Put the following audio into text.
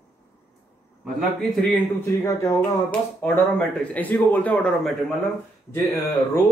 मतलब कि 3 into 3 का क्या होगा हमारे पास, order of matrix. इसी को बोलते हैं order of matrix, मतलब रो।